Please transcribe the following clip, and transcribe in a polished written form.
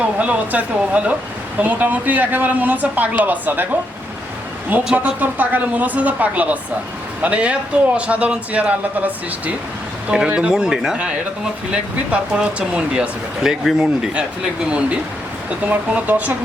ও ভালো, ওর চাইতে ও ভালো। তো মোটামুটি একেবারে মনে হচ্ছে পাগলা বাচ্চা। দেখো মুখ মাথার তোর তাকালে মনে হচ্ছে যে পাগলা বাচ্চা, মানে এত অসাধারণ চেহারা আল্লাহ তাআলার সৃষ্টি। তো এটা তো মুন্ডি না? হ্যাঁ, এটা তোমার ফ্লেকভি, তারপরে হচ্ছে মুন্ডি আছে বেটা। ফ্লেকভি মুন্ডি। হ্যাঁ, ফ্লেকভি মুন্ডি। তো তোমার কোনো দর্শক।